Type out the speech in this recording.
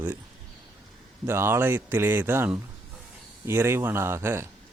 இந்த ஆலயத்திலேதான் இறைவனாக.